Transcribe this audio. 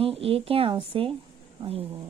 એ ક્યાં આવશે? અહીં.